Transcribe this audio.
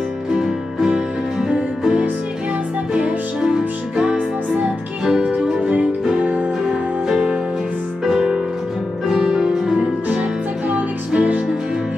Gdy błyśnie gwiazda pierwsza, przygasną setki wtórnych gwiazd. Ten krzyk cokolwiek śmieszny.